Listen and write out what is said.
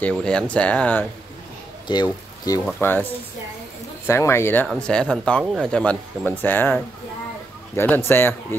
Chiều thì ảnh sẽ chiều hoặc là sáng mai gì đó ảnh sẽ thanh toán cho mình, rồi mình sẽ gửi lên xe. Đi.